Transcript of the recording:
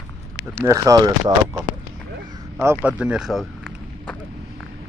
الدنيا خاوية صاحبقى، ابقى الدنيا خاوية.